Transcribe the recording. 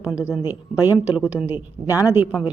పొందుతుంది. భయం తొలగుతుంది. జ్ఞానదీపం.